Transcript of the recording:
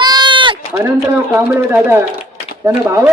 अनंतराव कांबळे दादा त्यांना भाव.